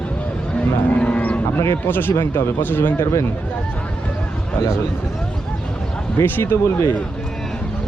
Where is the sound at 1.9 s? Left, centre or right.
Left.